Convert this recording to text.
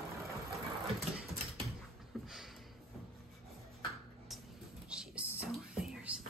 She is so fierce.